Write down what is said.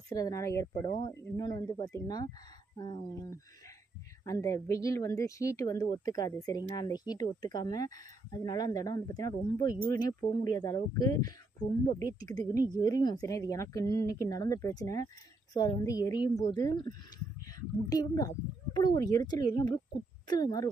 பேசுகிறதுனால ஏற்படும். இன்னொன்று வந்து பார்த்திங்கன்னா அந்த வெயில் வந்து ஹீட்டு வந்து ஒத்துக்காது, சரிங்களா? அந்த ஹீட்டு ஒத்துக்காமல் அதனால அந்த இடம் வந்து பார்த்திங்கன்னா ரொம்ப யூரினே போக முடியாத அளவுக்கு ரொம்ப அப்படியே திக்கு திக்குன்னு எரியும், சரியா? இது எனக்கு இன்றைக்கி நடந்த பிரச்சனை. ஸோ அது வந்து எரியும் போது முடி வந்து அவ்வளோ ஒரு எரிச்சல் எரியும், அப்படியே குத்துற மாதிரி.